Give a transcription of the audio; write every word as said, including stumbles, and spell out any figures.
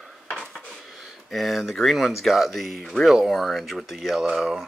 And the green one's got the real orange with the yellow.